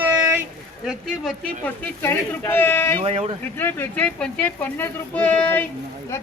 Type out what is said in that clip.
31, 32, 35, 40 रुपये, 41, 42, 45, 50 रुपये.